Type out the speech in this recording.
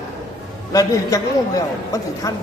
แล้วนี่จักโมงแล้ว มันสิทัน